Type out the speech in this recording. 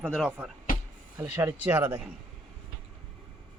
আপনাদের অফার। খালি শাড়ির চেহারা দেখেন।